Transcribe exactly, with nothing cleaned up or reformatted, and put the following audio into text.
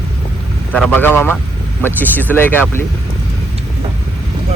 तर बघा मामा, मच्छी शिजलंय का आपली?